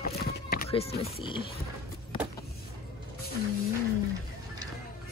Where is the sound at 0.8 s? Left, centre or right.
Left.